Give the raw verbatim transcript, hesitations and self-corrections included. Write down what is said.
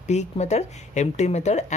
Peek method, empty method.